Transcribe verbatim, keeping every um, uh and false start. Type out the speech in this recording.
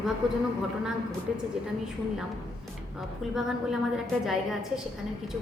দুর্ভাগ্যজনক ঘটনা ঘটেছে যেটা আমি শুনলাম, ফুলবাগান বলে আমাদের একটা জায়গা আছে, সেখানে কিছু।